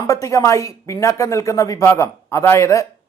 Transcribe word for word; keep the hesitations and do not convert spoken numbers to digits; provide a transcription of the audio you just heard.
സാമ്പത്തികമായി പിന്നാക്കം നിൽക്കുന്ന വിഭാഗം, അതായത്.